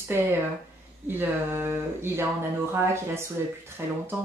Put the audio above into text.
Il est en anorak, il reste sous la pluie très longtemps.